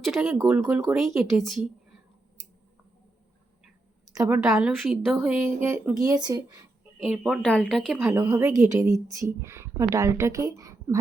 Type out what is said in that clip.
সেটাকে গোল গোল করেই কেটেছি। তারপর ডালও সিদ্ধ হয়ে গিয়েছে। এরপর ডালটাকে ভালোভাবে ঘেঁটে দিচ্ছি। ডালটাকে।